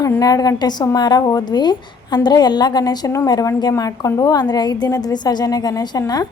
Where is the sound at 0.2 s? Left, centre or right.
Left.